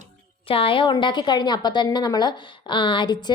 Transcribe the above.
ചായ ഉണ്ടാക്കി കഴിഞ്ഞ് അപ്പം തന്നെ നമ്മൾ അരിച്ച്.